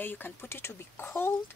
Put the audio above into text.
You can put it to be cold.